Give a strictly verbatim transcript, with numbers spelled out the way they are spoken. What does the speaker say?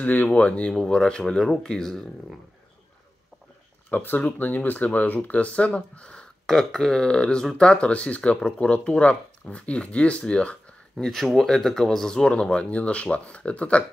Его, они ему выворачивали руки. Абсолютно немыслимая жуткая сцена. Как результат, российская прокуратура в их действиях ничего эдакого зазорного не нашла. Это так.